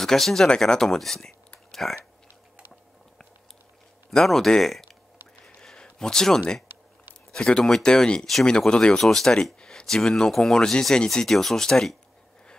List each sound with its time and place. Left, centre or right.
0.0 s speech: centre
4.1 s speech: centre
5.4 s a sound: centre
7.3 s speech: centre